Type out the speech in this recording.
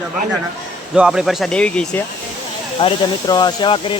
જો આપણી પ્રસાદ એવી ગઈ છે. આ રીતે મિત્રો સેવા કરી.